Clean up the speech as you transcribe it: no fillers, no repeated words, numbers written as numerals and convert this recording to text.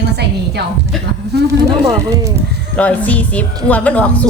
มาใส่หนีเจ้า ต้องบอกเลย 140งวดมันออก